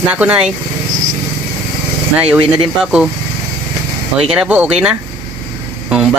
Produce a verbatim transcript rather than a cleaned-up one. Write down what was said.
Na ako, Nay. Nay, uwi na din pa ako. Okay ka na po, okay na? Oh,